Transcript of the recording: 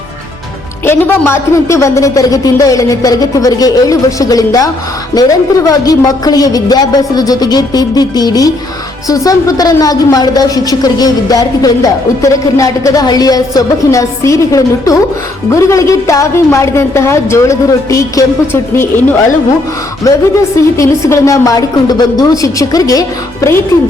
ಎನ್ನುವ ಮಾತಿನಂತೆ 1ನೇ ತರಗತಿಯಿಂದ 7ನೇ ತರಗತಿವರೆಗೆ 7 ವರ್ಷಗಳಿಂದ ನಿರಂತರವಾಗಿ ಮಕ್ಕಳಿಗೆ ವಿದ್ಯಾಭ್ಯಾಸದ ಜೊತೆಗೆ ತಿದ್ದಿ ತೀಡಿ ಸುಸಂಸ್ಕೃತರನ್ನಾಗಿ ಮಾಡಿದ ಶಿಕ್ಷಕರಿಗೆ ವಿದ್ಯಾರ್ಥಿಗಳಿಂದ ಉತ್ತರ ಕರ್ನಾಟಕದ ಹಳ್ಳಿಯ ಸೊಬಗಿನ ಸೀರೆಗಳನ್ನುಟ್ಟು ಗುರುಗಳಿಗೆ ತಾವೇ ಮಾಡಿದಂತಹ ಜೋಳದ ರೊಟ್ಟಿ, ಕೆಂಪು ಚಟ್ನಿ, ಇನ್ನು ಹಲವು ವಿವಿಧ ಸಿಹಿ ತಿನಿಸುಗಳನ್ನು ಮಾಡಿಕೊಂಡು ಬಂದು ಶಿಕ್ಷಕರಿಗೆ ಪ್ರೀತಿಯಿಂದ.